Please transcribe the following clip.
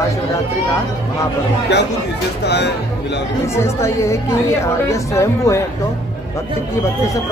महाशिवरात्रि का महापर्व। क्या कुछ विशेषता है? विशेषता ये है कि ये स्वयंभू है, तो भक्ति की भक्ति से।